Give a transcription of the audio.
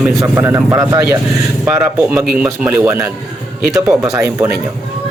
Sa pananampalataya para po maging mas maliwanag. Ito po, basahin po ninyo.